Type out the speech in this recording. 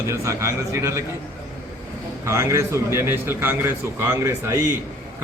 తెలుసా Congress లీడర్లకి? Congress, Indian National Congress, Congress I.